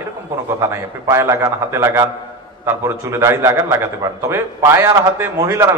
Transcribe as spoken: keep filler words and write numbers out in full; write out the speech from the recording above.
এরকম কোনো কথা নাই। আপনি পায়ে লাগান, হাতে লাগান, তারপরে চুলে দাড়ি লাগান, লাগাতে পারেন। তবে পায়ে আর হাতে মহিলারা।